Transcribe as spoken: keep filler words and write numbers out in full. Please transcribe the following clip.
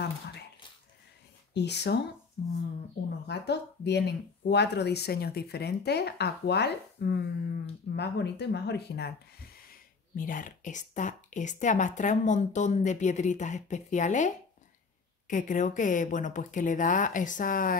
Vamos a ver. Y son mmm, unos gatos, vienen cuatro diseños diferentes, a cuál mmm, más bonito y más original. Mirad, esta, este además trae un montón de piedritas especiales que creo que, bueno, pues que le da esa